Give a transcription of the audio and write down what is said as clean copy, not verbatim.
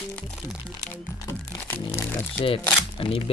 นี่ ratchet อันนี้